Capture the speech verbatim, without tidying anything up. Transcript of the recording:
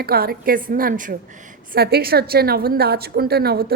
కారెక్కేసింది అంశు. సతీష్ వచ్చే నవ్వును దాచుకుంటూ నవ్వుతూ.